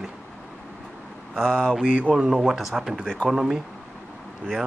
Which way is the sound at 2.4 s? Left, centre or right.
Centre.